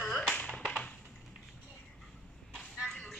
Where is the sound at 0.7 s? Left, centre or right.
Left.